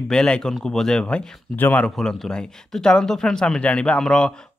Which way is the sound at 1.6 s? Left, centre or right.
Left.